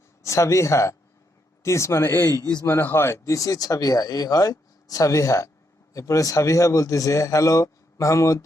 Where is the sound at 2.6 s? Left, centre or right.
Left.